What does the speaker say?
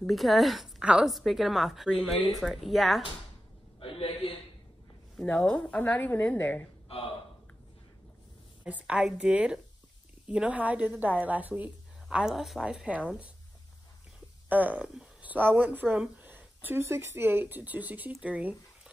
Because I was picking them off. Free money for, yeah. Are you naked? No, I'm not even in there. Oh. I did, you know how I did the diet last week? I lost 5 pounds. So I went from 268 to 263.